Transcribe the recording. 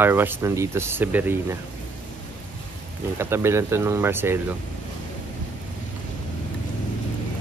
Car wash nandito sa Severina. Yung katabi lang to ng Marcelo.